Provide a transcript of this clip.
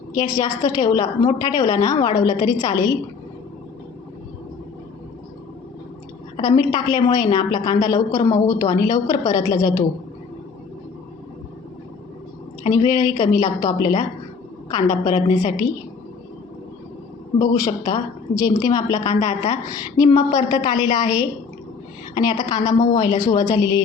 Gas जास्त ठेवला, मोठा ठेवला ना, वाढवला तरी चालेल. आता मीठ टाकल्यामुळे ना आपला कांदा लवकर मऊ होतो आणि लवकर परतला जातो आणि वेळही कमी लागतो आपल्याला कांदा परतण्यासाठी. बघू शकता, जेमतेम आपला कांदा आता निम्मा परतत आलेला आहे आणि आता कांदा मऊ व्हायला सुरुवात झालेली आहे.